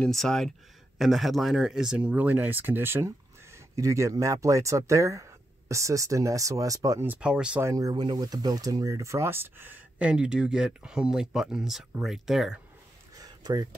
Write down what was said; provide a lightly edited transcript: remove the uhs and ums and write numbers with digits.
Inside, and the headliner is in really nice condition. You do get map lights up there, assist and SOS buttons, power slide rear window with the built-in rear defrost, and you do get HomeLink buttons right there. For your